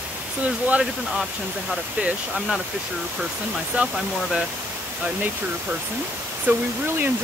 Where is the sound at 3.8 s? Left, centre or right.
Right.